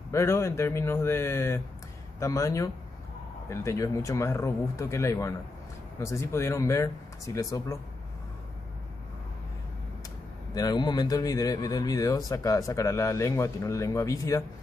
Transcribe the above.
Pero en términos de tamaño, el teyú es mucho más robusto que la iguana. No sé si pudieron ver, si le soplo. En algún momento del video sacará la lengua, tiene una lengua bífida.